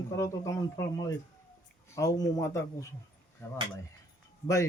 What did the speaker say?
કરો તો તમને ફળ મળે. આવું હું માતા કહું છું. ભાઈ.